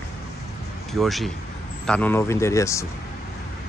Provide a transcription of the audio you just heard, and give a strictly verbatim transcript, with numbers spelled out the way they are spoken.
Que hoje está no novo endereço.